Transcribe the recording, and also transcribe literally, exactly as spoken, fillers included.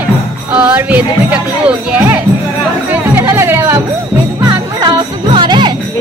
और वेदू भी टकलू हो गया है। वेदू कैसा लग रहा है बाबू? वेदू का आंख में आंसू क्यों आ रहे हैं?